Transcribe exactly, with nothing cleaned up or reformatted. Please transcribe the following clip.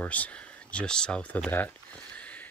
Just south of that.